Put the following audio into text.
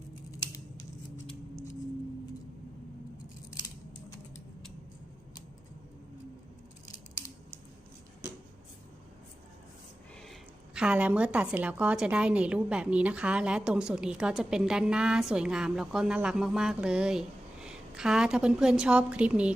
ค่ะและเมื่อตัดเสร็จแล้วก็จะได้ในรูปแบบนี้นะคะ และตรงส่วนนี้ก็จะเป็นด้านหน้าสวยงามแล้วก็น่ารักมากๆเลย ค่ะถ้าเพื่อนๆชอบคลิปนี้